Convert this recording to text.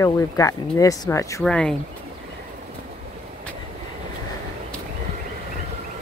We've gotten this much rain.